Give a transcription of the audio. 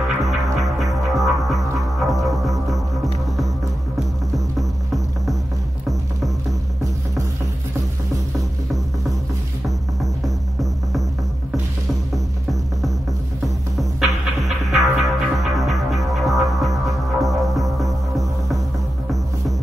(no speech)